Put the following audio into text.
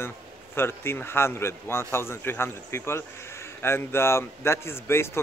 1,300 people, and that is based on